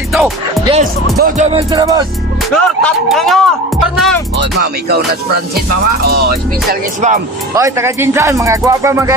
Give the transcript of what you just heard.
Ito. Yes, go Maestro Boss. Sir, tatlo nga! Morning! Oh, ma'am, ikaw na si Francis, mama. Oh, special guest, ma'am. Oy, taga Jinsan, mga gwapa, mga.